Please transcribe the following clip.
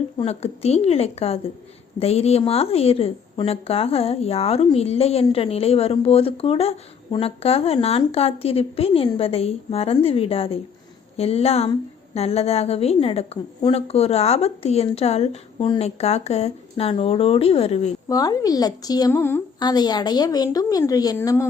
உனக்கு தீங்கிழைக்காது. தைரியமாக இரு. உனக்காக யாரும் இல்லை என்ற நிலை வரும்போது கூட உனக்காக நான் காத்திருப்பேன் என்பதை மறந்து விடாதே. எல்லாம் நல்லதாகவே நடக்கும். உனக்கு ஒரு ஆபத்து என்றால் உன்னை காக்க நான் ஓடோடி வருவேன். வாழ்வில் லட்சியமும் அதை அடைய வேண்டும் என்ற எண்ணமும்.